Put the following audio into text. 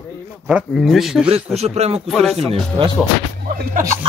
Брат, не Добре, какво ще правим, ако срещнем нещо? Знаеш какво?